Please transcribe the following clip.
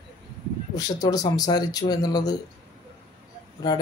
വൃക്ഷത്തോട് സംസാരിച്ചു എന്നുള്ളത്.